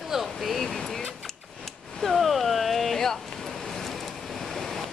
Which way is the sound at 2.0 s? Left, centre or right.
Centre.